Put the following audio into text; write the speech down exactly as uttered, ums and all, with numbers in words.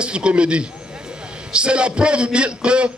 Comédie. C'est la preuve que.